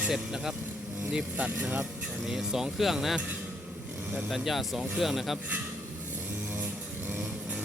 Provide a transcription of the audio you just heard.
เสร็จนะครับรีบตัดนะครับวันนี้สองเครื่องนะ แต่ตัดหญ้าสองเครื่องนะครับ